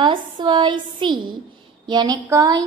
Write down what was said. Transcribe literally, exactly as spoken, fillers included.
હસ્વઈ C, યને કઈ.